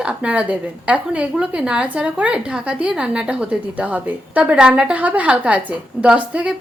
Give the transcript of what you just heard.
আপনারা দেবেন। এখন এগুলোকে নাড়াচাড়া করে ঢাকা দিয়ে রান্নাটা হতে দিতে হবে। তবে রান্নাটা হবে হালকা আছে। 10 থেকে